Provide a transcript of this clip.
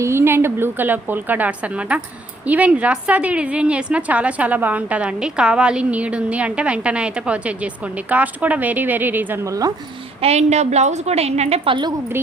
Green and blue colour polka dots అనమాట. Even dress అది design చేసినా చాలా చాలా బాగుంటుందండి. కావాలి, నీడ్ ఉంది అంటే వెంటనే అయితే పర్చేజ్ చేసుకోండి. కాస్ట్ కూడా very very reasonable. And blouse కూడా ఏంటంటే పళ్ళు గ్రీన్.